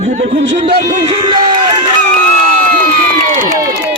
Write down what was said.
খুব সুন্দর, খুব সুন্দর।